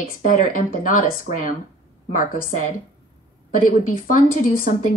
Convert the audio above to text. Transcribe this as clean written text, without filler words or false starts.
Makes better empanadas, Ghram, Marco said. But it would be fun to do something